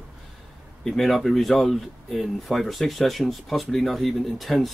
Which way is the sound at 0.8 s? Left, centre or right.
Centre.